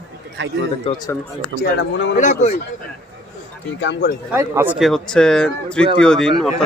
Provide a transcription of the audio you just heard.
দেখতে পাচ্ছেন। আজকে হচ্ছে তৃতীয় দিন, অর্থাৎ।